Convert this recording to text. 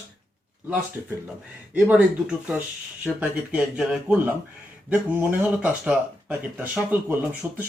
লাস্টে ফেললাম। এবার এই দুটো তাসের প্যাকেটকে এক জায়গায় করলাম। দেখুন, মনে হলো তাসটা প্যাকেটটা শাফল করলাম, সত্যি।